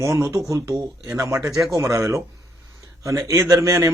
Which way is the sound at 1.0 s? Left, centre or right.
Right.